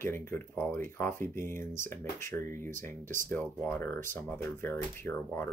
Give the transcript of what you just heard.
getting good quality coffee beans and make sure you're using distilled water or some other very pure water.